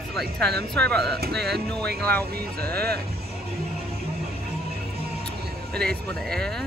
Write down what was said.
Like 10. I'm sorry about the annoying loud music, but it is what it is.